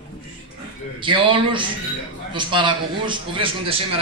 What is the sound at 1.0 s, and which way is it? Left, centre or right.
A man's voice, centre.